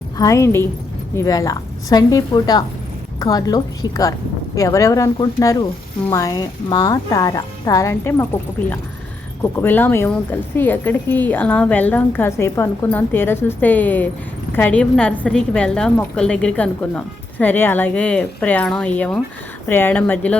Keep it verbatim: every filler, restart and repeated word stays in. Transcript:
Hi అండి. ఈవేళ Sunday పూట కార్లో షికార్. ఎవరెవరు అనుకుంటున్నారు? మా మా తార. తార అంటే మా కుక్క పిల్ల. కుక్క పిల్ల మేము కలిసి ఎక్కడికి అలా వెళ్దాం కాసేపు అనుకున్నాం. తీరా చూస్తే కడియం నర్సరీకి వెళ్దాం మొక్కల దగ్గరికి అనుకున్నాం. సరే, అలాగే ప్రయాణం అయ్యాము. ప్రయాణం మధ్యలో.